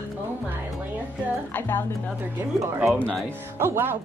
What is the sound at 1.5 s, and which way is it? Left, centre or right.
Speech, left.